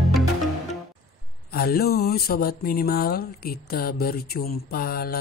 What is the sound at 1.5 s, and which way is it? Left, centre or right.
Speech, left.